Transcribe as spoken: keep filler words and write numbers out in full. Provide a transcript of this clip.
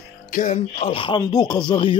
كان الحندوق صغير.